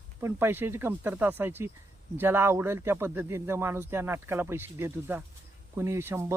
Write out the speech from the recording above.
पण पैशाची कमतरता असायची. ज्याला आवडेल त्या पद्धतीने माणूस त्या नाटकाला पैसे देत होता. कोणी 100.